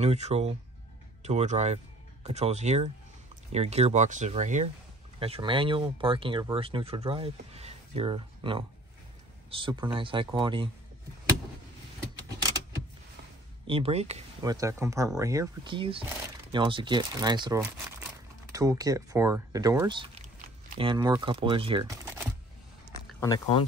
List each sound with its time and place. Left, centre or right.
0.0 s speech: centre
13.7 s speech: centre